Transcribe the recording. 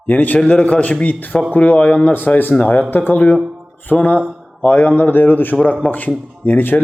Yeniçerilere karşı bir ittifak kuruyor, ayanlar sayesinde hayatta kalıyor. Sonra ayanları devre dışı bırakmak için Yeniçeri